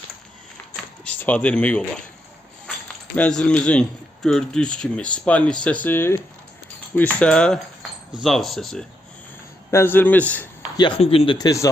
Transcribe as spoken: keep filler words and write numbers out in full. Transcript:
İstifadə etmək olar. Mənzilimizin gördüyünüz kimi spalni hissəsi, bu isə zal hissəsi. Mənzilimiz yaxın gündə tez.